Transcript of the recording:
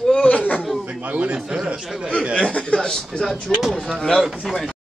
I think mine went in first, didn't it again? Is that a draw or is that No, because he went in.